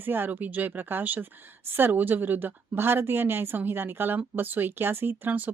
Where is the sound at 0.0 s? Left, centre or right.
Right.